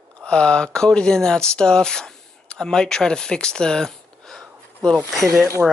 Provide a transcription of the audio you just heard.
Coated in that stuff. I might try to fix the little pivot where